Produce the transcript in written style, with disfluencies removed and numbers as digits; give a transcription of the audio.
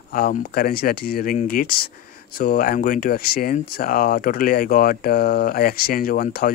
currency, that is ringgits. So I'm going to exchange. Totally I exchanged 1000.